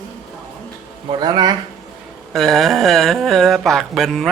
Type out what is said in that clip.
หมดแล้วนะ เออปากเบิ่น